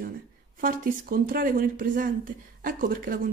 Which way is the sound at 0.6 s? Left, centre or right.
Right.